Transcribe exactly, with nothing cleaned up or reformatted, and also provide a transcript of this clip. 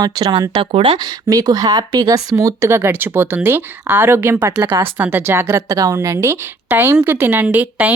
సంవత్సరం అంతా కూడా మీకు హ్యాపీగా స్మూత్గా గడిచిపోతుంది. ఆరోగ్యం పట్ల కాస్తంత జాగ్రత్తగా ఉండండి. టైంకి తినండి, టైం.